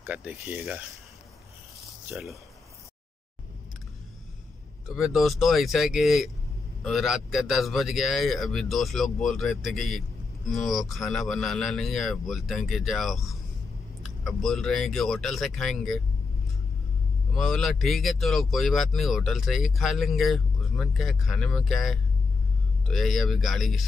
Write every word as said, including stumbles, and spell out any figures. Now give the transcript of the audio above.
का देखिएगा। चलो तो फिर दोस्तों ऐसा है कि रात का दस बज गया है। अभी दोस्त लोग बोल रहे थे कि वो खाना बनाना नहीं है, बोलते हैं कि जाओ, अब बोल रहे हैं कि होटल से खाएंगे। तो मैं बोला ठीक है चलो कोई बात नहीं, होटल से ही खा लेंगे, उसमें क्या है, खाने में क्या है। तो यही अभी गाड़ी।